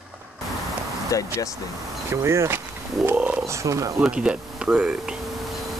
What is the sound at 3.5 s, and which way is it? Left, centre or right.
Speech, right.